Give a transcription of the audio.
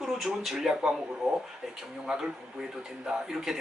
좋은 전략 과목으로 경영학을 공부해도 된다. 이렇게.